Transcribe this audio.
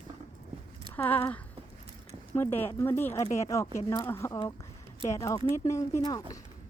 พา มื้อแดด มื้อนี้เอาแดดออกเห็นเนาะ แดดออกนิดนึงพี่น้อง